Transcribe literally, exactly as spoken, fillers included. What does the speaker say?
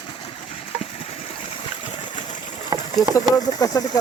हे सगळं जर कशासाठी?